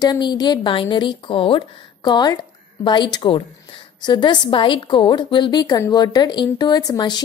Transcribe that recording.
Intermediate binary code called bytecode. So this bytecode will be converted into its machine